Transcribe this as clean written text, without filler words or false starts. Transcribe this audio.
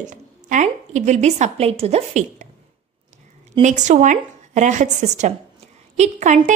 And it will be supplied to the field. Next one, Rahat system. It contains